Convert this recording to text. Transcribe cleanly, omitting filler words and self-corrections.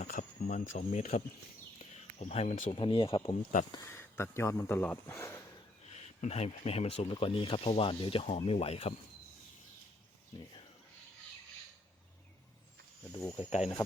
ครับประมาณ2 เมตรครับ ผมให้มันสูงเท่านี้ครับ ผมตัดยอดมันตลอด มันให้ไม่ให้มันสูงไปกว่านี้ครับ เพราะว่าเดี๋ยวจะห่อไม่ไหวครับ นี่ มาดูไกลๆนะครับ